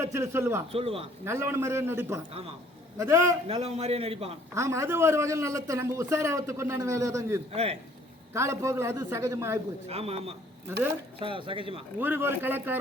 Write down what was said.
சொல்லுவான். சொல்லுவான். நல்லவன் மாதிரியே நடிப்பான். ஆமா. அது நல்லவன் மாதிரியே நடிப்பான். ஆமா, அது ஒரு வகையில் நல்ல நம்ம உஷாராவத்துக்கு உண்டான வேலையை தான் இருக்குது. காலப்போக்கில் அது சகஜமா ஆகி போச்சு. ஆமா ஆமா. அது சகஜமா. ஊருக்கு ஒரு கலாக்காரன்.